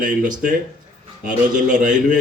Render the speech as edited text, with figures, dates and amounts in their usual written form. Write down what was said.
లైన్లు వస్తే ఆ రోజుల్లో రైల్వే.